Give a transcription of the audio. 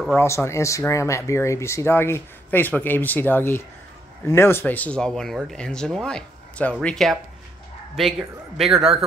We're also on Instagram @beerabcdoggy, Facebook ABC Doggy, no spaces, all one word, ends in Y. So recap, bigger, darker.